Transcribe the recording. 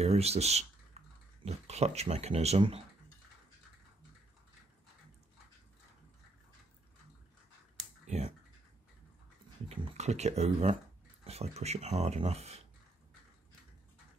Here is this the clutch mechanism. Yeah, you can click it over if I push it hard enough.